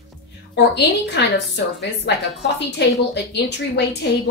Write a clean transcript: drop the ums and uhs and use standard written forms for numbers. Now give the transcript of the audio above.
or any kind of surface like a coffee table, an entryway table.